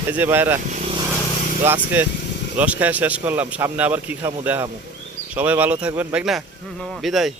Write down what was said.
এই যে ভাইরা, তো আজকে রস খায় শেষ করলাম, সামনে আবার কি খামু দেখামু। সবাই ভালো থাকবেন। বাইক না, বিদায়।